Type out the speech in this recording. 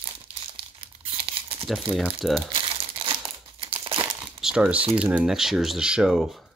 Definitely have to start a season, and next year's the show.